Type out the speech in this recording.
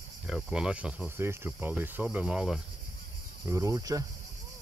Evo, konačno smo se iščupali iz sobe, malo je vruće.